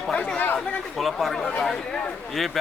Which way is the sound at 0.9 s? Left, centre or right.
Centre.